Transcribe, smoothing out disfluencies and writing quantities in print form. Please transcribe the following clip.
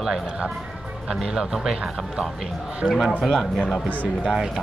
อะไรนะครับ อันนี้เราต้องไปหาคำตอบเอง มันฝรั่งเนี่ยเราไปซื้อได้ตาม